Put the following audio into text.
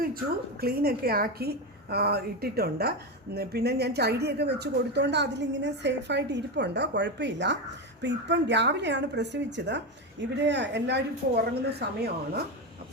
വെച്ചു ക്ലീനൊക്കെ ആക്കി ഇട്ടിട്ടുണ്ട്. പിന്നെ ഞാൻ ചൈഡിയൊക്കെ വെച്ച് കൊടുത്തോണ്ട് അതിലിങ്ങനെ സേഫായിട്ട് ഇരിപ്പുണ്ട്, കുഴപ്പമില്ല. അപ്പം ഇപ്പം രാവിലെയാണ് പ്രസവിച്ചത്. ഇവർ എല്ലാവരും ഇപ്പോൾ ഉറങ്ങുന്ന സമയമാണ്.